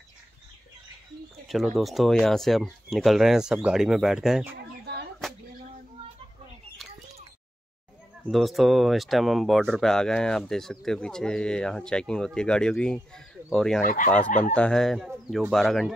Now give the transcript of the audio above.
चलो दोस्तों, यहाँ से अब निकल रहे हैं, सब गाड़ी में बैठ गए। दोस्तों इस टाइम हम बॉर्डर पे आ गए हैं। आप देख सकते हो पीछे यहाँ चेकिंग होती है गाड़ियों की, और यहाँ एक पास बनता है जो 12 घंटे।